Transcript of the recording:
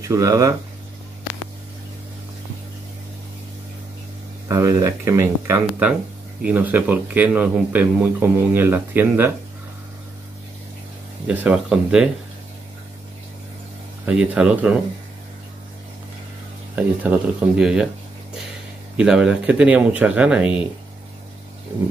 Chulada. La verdad es que me encantan y no sé por qué no es un pez muy común en las tiendas. Ya se va a esconder. Ahí está el otro, ¿no? Ahí está el otro escondido ya. Y la verdad es que tenía muchas ganas y